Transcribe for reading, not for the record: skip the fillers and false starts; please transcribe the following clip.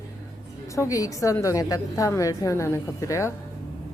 초기 익선동의 따뜻함을 표현하는 커피래요.